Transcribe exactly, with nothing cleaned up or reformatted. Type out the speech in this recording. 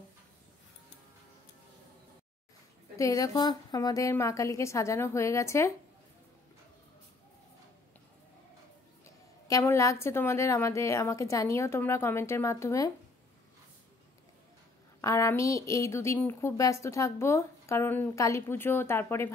তো এই দেখো আমাদের মা কালীকে সাজানো হয়ে গেছে। কেমন লাগছে তোমাদের আমাদের আমাকে জানিও তোমরা কমেন্টের মাধ্যমে। আর আমি এই দুদিন খুব ব্যস্ত থাকবো, কারণ কালী পুজো, তারপরে।